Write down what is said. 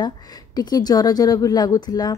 ଟିକେ ଜର ଜର ବି ଲାଗୁଥିଲା।